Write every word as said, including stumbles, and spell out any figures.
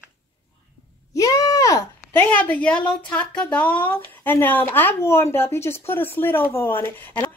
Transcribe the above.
Yeah, they have the yellow Totka doll, and um, I warmed up. You just put a slit over on it, and.